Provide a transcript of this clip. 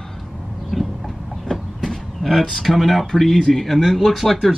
That's coming out pretty easy. And then it looks like there's